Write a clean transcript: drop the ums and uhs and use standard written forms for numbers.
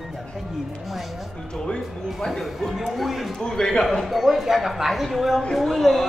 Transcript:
Nhận cái gì cũng may hết. Từ chối vui quá trời vui. Vui. Vui về gặp. Từ chối ra gặp lại thấy vui không? Vui liền.